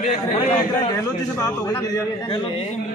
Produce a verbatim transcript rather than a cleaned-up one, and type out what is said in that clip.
गहलोत जी से बात हो गई।